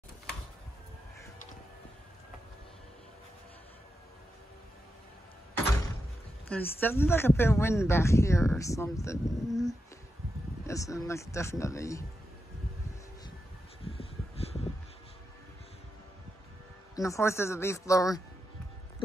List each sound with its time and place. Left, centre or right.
6.5 s speech: centre
13.8 s a sound: centre
16.9 s speech: centre